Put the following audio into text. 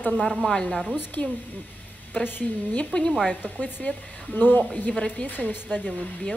Это нормально. Русские в России не понимают такой цвет, но европейцы, они всегда делают белый.